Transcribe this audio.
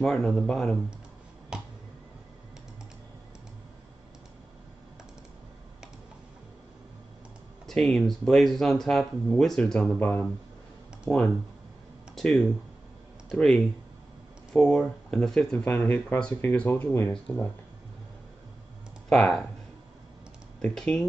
Martin on the bottom. Teams, Blazers on top, Wizards on the bottom. 1, 2, 3, 4, and the fifth and final hit. Cross your fingers, hold your winners. Good luck. 5. The King.